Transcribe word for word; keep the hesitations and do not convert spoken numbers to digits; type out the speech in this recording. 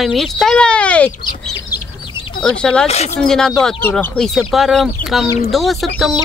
Mici, stai, băi! Ăștia alții sunt din a doua tură. Îi separă cam două săptămâni.